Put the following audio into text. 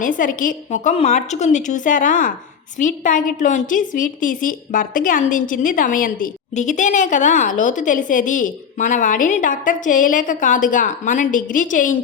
అనేసరికి ముఖం మార్చుకుంది చూశారా? స్వీట్ ప్యాకెట్లోంచి స్వీట్ తీసి భర్తకి అందించింది దమయంతి. దిగితేనే కదా లోతు తెలిసేది. మన వాడిని డాక్టర్ చేయలేక కాదుగా మనం డిగ్రీ.